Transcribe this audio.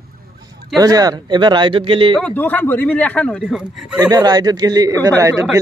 অ sir, এইবাৰ ৰাইডত গেলি। দুখন ভৰি মিলি এখন হৈ দেখোন। এইবাৰ ৰাইডত গেলি।